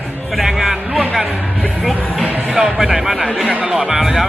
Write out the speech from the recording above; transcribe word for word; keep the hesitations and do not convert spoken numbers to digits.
แสดงงานร่วมกันเป็นกรุ๊ปที่เราไปไหนมาไหนด้วยกันตลอดมาระยะ